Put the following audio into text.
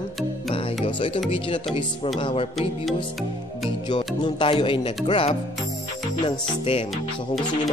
Maayos. So itong video na to is from our previous video nung tayo ay nag-graft ng stem. So kung gusto niyo